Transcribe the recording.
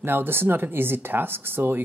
Now this is not an easy task, so you